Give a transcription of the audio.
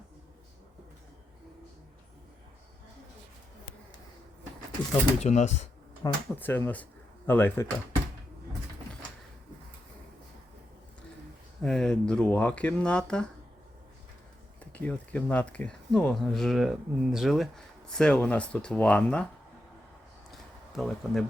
Тут, мабуть, у нас. Оце у нас електрика. Друга кімната. Такі от кімнатки. Ну, жили. Це у нас тут ванна. Далеко не.